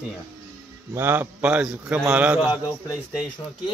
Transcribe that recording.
Assim, ó. Mas, rapaz, o camarada. Joga o PlayStation aqui.